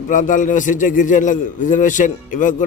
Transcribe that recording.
ప్రాంతాల్లో నివసించే గిరిజనులకు రిజర్వేషన్ ఇవ్వకుండా.